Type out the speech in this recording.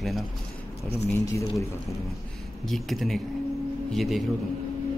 लेना। और जो मेन चीज़ है वो दिखाता हूँ तुम्हें, ये कितने का है, ये देख रहे हो तुम।